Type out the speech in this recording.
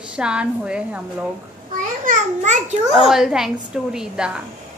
परेशान हुए हैं हम लोग। All thanks to Rida.